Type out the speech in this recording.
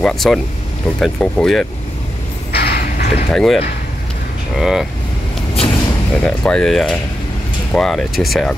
Vạn Xuân thuộc thành phố Phổ Yên, tỉnh Thái Nguyên. Để quay qua để chia sẻ.